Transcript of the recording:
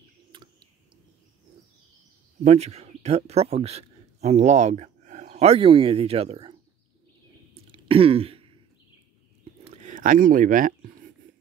A bunch of frogs on a log arguing with each other. I can believe that.